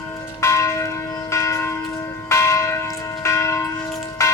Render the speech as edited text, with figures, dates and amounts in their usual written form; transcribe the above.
(no speech)